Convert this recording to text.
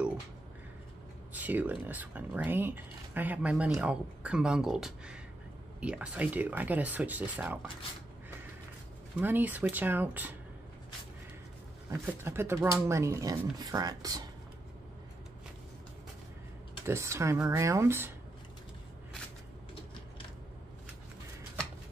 Two in this one, right? I have my money all combungled. Yes, I do. I gotta switch this out. Money switch out. I put the wrong money in front this time around.